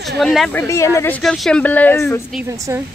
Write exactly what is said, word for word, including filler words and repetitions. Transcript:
Will never be in the description below. S for Stevenson.